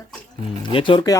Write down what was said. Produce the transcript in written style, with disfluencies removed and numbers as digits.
याच्यावर काही.